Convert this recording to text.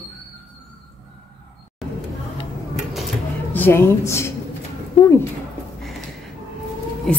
Gente, ui.